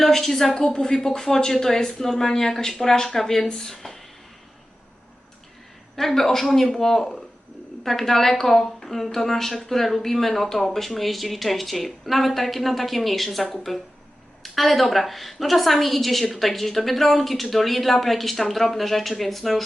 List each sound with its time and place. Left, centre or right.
0.0 s a woman's voice: centre
0.5 s a woman's voice: left
6.0 s a woman's voice: centre